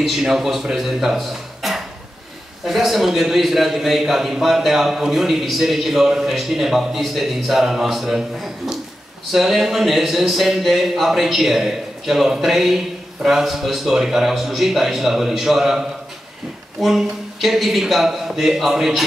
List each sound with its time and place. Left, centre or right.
0.0 s speech: centre